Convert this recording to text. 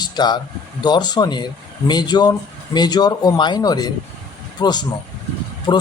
Semester দর্শনের major ও মাইনরের প্রশ্ন।